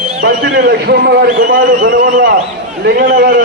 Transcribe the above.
బత్తిని లక్ష్మమ్మ గారి కుమారుడు సొనగొండల లింగన్న గారు.